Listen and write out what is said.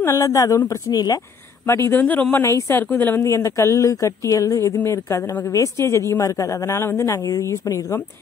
நல்லது, அது ஒன்றும் பிரச்சனை இல்லை. பட் இது வந்து ரொம்ப நைஸாக இருக்கும். இதில் வந்து எந்த கல் கட்டியல் எதுவுமே இருக்காது, நமக்கு வேஸ்டேஜ் அதிகமாக இருக்காது. அதனால் வந்து நாங்கள் இது யூஸ் பண்ணியிருக்கோம்.